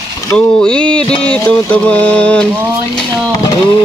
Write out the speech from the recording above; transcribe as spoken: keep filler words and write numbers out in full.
Tuh ini teman-teman. Tuh.